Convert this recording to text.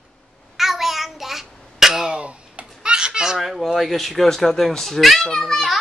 Aranda. Oh. All right, well, I guess you guys got things to do, so I'm gonna go.